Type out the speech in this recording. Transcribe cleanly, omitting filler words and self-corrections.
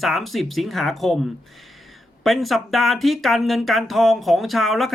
30 สิงหาคม เป็นสัปดาห์ที่การเงินการทองของชาวลัค